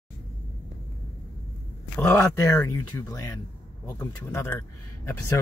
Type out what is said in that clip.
Hello out there in YouTube land. Welcome to another episode.